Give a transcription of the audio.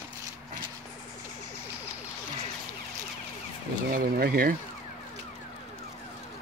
There's another one right here.